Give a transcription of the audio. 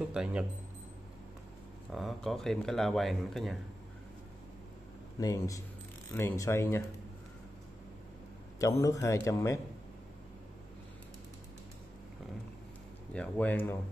Tại Nhật. Đó, có thêm cái la bàn nữa cả nhà. Niềng xoay nha. Chống nước 200m. Dạ quang rồi.